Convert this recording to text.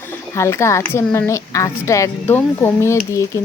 হালকা আছে, মানে আঁচটা একদম কমিয়ে দিয়ে কিন্তু।